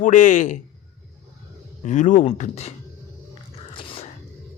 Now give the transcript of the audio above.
అప్పుడే విలువ ఉంటుంది.